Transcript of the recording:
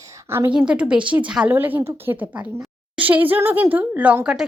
আমি কিন্তু একটু বেশি ঝাল হলে কিন্তু খেতে পারি না, সেই জন্য কিন্তু লঙ্কাটা।